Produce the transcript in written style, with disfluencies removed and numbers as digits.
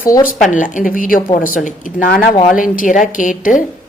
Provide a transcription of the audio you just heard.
Force பண்ணல இந்த video போட சொல்லி. இது நானாக வாலண்டியராக கேட்டு.